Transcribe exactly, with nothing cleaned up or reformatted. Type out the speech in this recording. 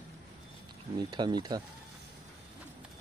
मीठा मीठा।